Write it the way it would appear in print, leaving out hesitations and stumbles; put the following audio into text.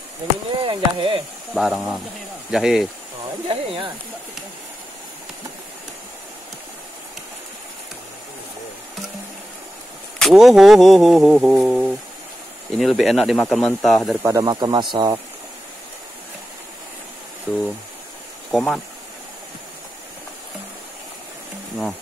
Yang ini yang jahe. Barang ah. Jahe. Oh, ini jahenya. Oh, ho, ho, ho, ho, ho. Ini lebih enak dimakan mentah daripada makan masak. Tuh. Komat. Nah.